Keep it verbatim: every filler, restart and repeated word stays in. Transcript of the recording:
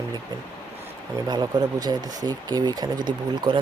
লিখবেন। আমি ভালো করে বুঝাই দিচ্ছি, কেউ এখানে যদি ভুল করেন।